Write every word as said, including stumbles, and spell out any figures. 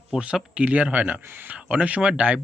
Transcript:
প্রস্রাব ক্লিয়ার হয় না। অনেক সময়।